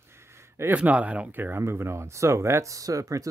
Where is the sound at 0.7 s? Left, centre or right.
Centre.